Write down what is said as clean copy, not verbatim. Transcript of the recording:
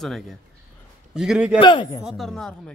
Aka. 22 sotar narxim.